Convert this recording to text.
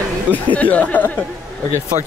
Ja. Okay, fuck.